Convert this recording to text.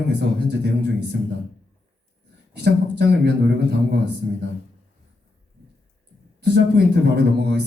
활용해서 현재 대응 중에 있습니다. 시장 확장을 위한 노력은 다음과 같습니다. 투자 포인트 바로 넘어가겠습니다.